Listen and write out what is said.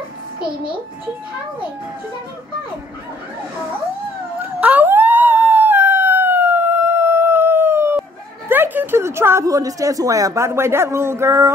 Screaming, she's howling, she's having fun. Oh! Thank you to the tribe who understands who I am. By the way, that little girl.